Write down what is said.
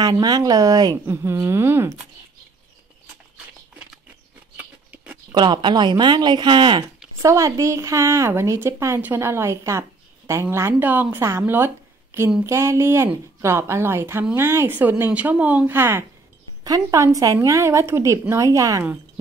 านมากเลย กรอบอร่อยมากเลยค่ะ สวัสดีค่ะ วันนี้เจ๊ปานชวนอร่อยกับแตงร้านดอง3รสกินแก้เลี่ยน กรอบอร่อยทำง่ายสูตร1ชั่วโมงค่ะ ขั้นตอนแสนง่ายวัตถุดิบน้อยอย่าง